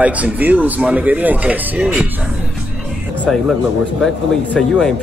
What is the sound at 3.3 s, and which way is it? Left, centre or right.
Speech, centre.